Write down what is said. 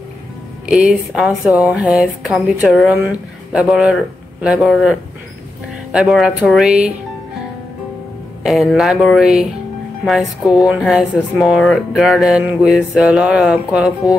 It also has computer room, laboratory, and library. My school has a small garden with a lot of colorful.